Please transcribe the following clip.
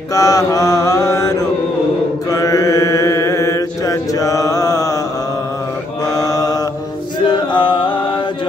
कहा रो कर चचा अब्बास।